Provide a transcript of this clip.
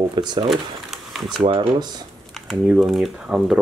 Itself, it's wireless, and you will need